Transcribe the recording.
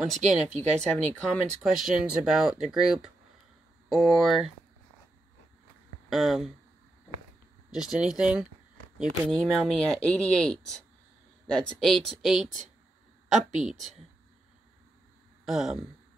Once again, if you guys have any comments, questions about the group, or just anything, you can email me at 88. That's 88 upbeat.